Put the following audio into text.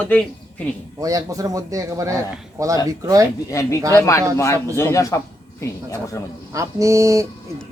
মধ্যেই ফিনিশিং। ওই এক বছরের মধ্যে একেবারে কলা বিক্রয়, হ্যাঁ, বিক্রয়, গাছ ওঠা, সব কিছু complete। জমি সব ফিনিশিং এক বছরের মধ্যে। আপনি।